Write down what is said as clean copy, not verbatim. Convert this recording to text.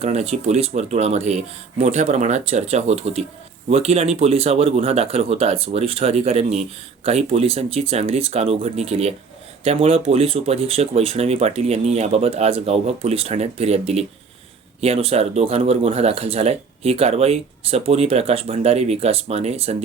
प्रकरणाची पोलीस वर्तुळामध्ये मोठ्या प्रमाणात चर्चा होत होती. वकील आणि पोलिसावर गुन्हा दाखल होताच वरिष्ठ अधिकाऱ्यांनी काही पोलिसांची चांगलीच कानउघडणी केली आहे. त्यामुळं पोलीस उपअधीक्षक वैष्णवी पाटील यांनी याबाबत आज गावभाग पोलीस ठाण्यात फिर्याद दिली. यानुसार दोघांवर गुन्हा दाखल झालाय. ही कारवाई सपोनी प्रकाश भंडारे, विकास माने, संदीप.